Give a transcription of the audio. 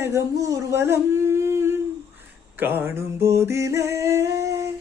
ஊர்வலம் காணும் போதிலே.